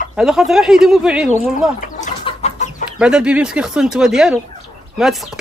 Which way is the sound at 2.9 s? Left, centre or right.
Centre.